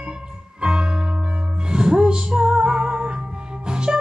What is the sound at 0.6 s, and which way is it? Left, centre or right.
Music, right.